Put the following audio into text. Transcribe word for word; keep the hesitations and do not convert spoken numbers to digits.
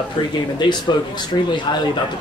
Pregame, and they spoke extremely highly about the